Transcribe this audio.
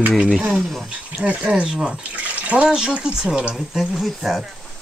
Néni. Ez van, ez van. Parázsról tudsz-e valamit neki, hogy telt?